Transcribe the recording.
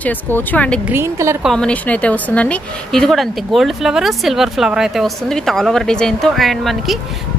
చేసుకోవచ్చు. And green colour combination అయితే వస్తుందండి. ఇది కూడా అంతే, gold flower silver flower అయితే వస్తుంది with all over డిజైన్తో. అండ్ మనకి